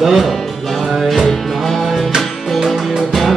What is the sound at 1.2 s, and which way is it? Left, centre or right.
Music, centre.